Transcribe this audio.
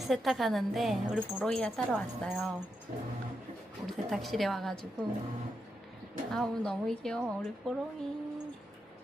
세탁하는데 우리 보롱이가 따라왔어요. 우리 세탁실에 와가지고. 아우, 너무 귀여워 우리 보롱이.